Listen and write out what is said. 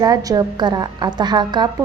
जप करा. आता हा कापूस.